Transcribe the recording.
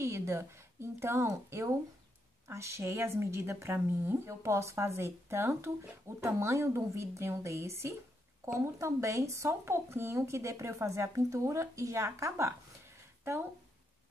Então, eu achei as medidas pra mim. Eu posso fazer tanto o tamanho de um vidrinho desse, como também só um pouquinho que dê pra eu fazer a pintura e já acabar. Então,